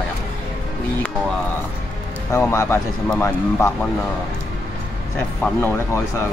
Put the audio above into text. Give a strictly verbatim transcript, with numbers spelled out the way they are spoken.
呢個啊，香港買一百七十蚊，買五百蚊啊！即係憤怒的開箱。